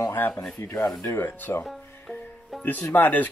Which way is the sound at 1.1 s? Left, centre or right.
Left.